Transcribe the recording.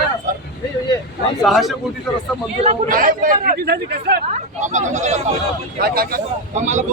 600 कोटीचा रस्ता मंजूर आहे. काय काय काय?